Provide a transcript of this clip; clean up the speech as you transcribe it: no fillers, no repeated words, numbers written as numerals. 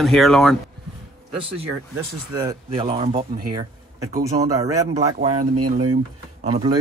Here, Lauren, this is the alarm button here. It goes onto a red and black wire in the main loom, on a blue.